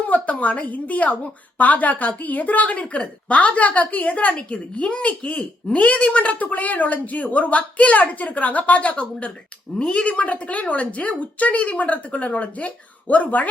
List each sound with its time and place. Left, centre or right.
0.0 s speech: left